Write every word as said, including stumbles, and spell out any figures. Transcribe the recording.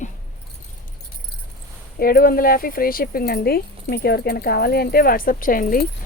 ఏడు వందల యాభై ఫ్రీ షిప్పింగ్ అండి. మీకు ఎవరికైనా కావాలి అంటే వాట్సాప్ చేయండి.